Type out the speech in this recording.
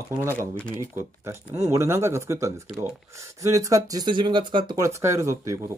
この中の部品を1個出して、もう俺何回か作ったんですけど、それで使って、実際自分が使ってこれは使えるぞっていうこと。